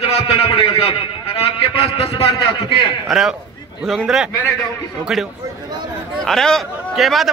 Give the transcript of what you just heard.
जवाब देना पड़ेगा साहब। और आपके पास 10 बार जा चुके हैं। अरे जोगिंद्र मेरे गांव की खड़े हो। अरे क्या बात।